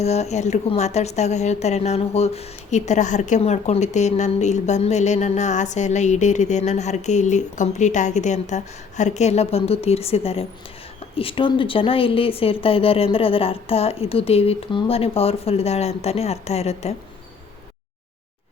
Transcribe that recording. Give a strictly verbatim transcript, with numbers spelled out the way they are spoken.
ಎಲ್ರಿಗೂ ಮಾತಾಡಿಸಿದಾಗ ಹೇಳ್ತಾರೆ, ನಾನು ಹೋ ಈ ಥರ ಹರಕೆ ಮಾಡ್ಕೊಂಡಿದ್ದೆ, ನಾನು ಇಲ್ಲಿ ಬಂದಮೇಲೆ ನನ್ನ ಆಸೆ ಎಲ್ಲ ಈಡೇರಿದೆ, ನನ್ನ ಹರಕೆ ಇಲ್ಲಿ ಕಂಪ್ಲೀಟ್ ಆಗಿದೆ ಅಂತ ಹರಕೆ ಎಲ್ಲ ಬಂದು ತೀರಿಸಿದ್ದಾರೆ. ಇಷ್ಟೊಂದು ಜನ ಇಲ್ಲಿ ಸೇರ್ತಾ ಇದ್ದಾರೆ ಅಂದರೆ ಅದರ ಅರ್ಥ ಇದು ದೇವಿ ತುಂಬಾ ಪವರ್ಫುಲ್ ಇದ್ದಾಳೆ ಅಂತಲೇ ಅರ್ಥ ಇರುತ್ತೆ.